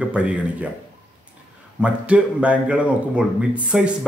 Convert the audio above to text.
പരിഗണിക്കാം. മറ്റ് ബാങ്കുകളെ നോക്കുമ്പോൾ മിഡ് സൈസ്.